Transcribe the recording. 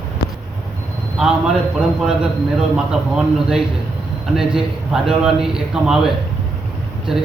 આ અમારે પરંપરાગત મેળો માતા ભવાનીનો જાય છે અને જે ભાદરવાની એકમ આવે ત્યારે.